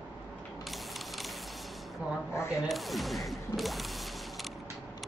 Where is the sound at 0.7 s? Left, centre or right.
Centre.